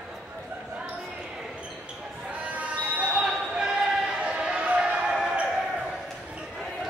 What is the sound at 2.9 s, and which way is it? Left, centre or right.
Basketball bounce, right.